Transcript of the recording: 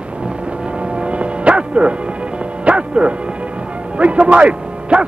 Castor! Castor! Bring some light! Castor!